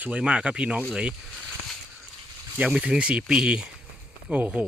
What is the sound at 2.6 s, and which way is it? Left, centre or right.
Speech, centre.